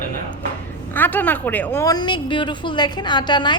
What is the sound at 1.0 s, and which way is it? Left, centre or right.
A woman's voice, centre.